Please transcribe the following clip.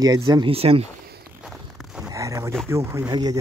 Jegyzem, hiszen erre vagyok jó, hogy megjegyezem.